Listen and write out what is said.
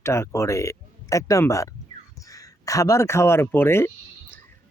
করে। ১ নাম্বার, খাবার খাওয়ার পরে।